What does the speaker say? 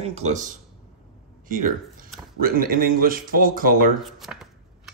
Tankless heater. Written in English, full color.